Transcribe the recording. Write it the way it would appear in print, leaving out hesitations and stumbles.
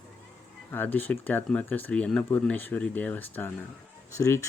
ಆದಿಶಕ್ತ್ಯಾತ್ಮಕ ಶ್ರೀ ಅನ್ನಪೂರ್ಣೇಶ್ವರಿ ದೇವಸ್ಥಾನ. ಶ್ರೀ.